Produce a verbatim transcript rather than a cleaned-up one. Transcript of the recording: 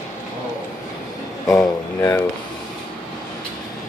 Oh no.